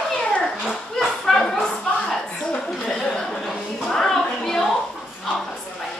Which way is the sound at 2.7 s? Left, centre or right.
Centre.